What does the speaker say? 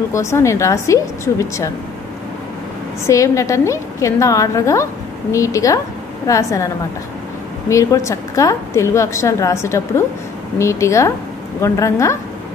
కోసం నేను రాసి చూపించాను. సేమ్ లెటర్ని కింద ఆర్డర్గా నీట్గా రాశాను అనమాట. మీరు కూడా చక్కగా తెలుగు అక్షరాలు రాసేటప్పుడు నీట్గా గుండ్రంగా.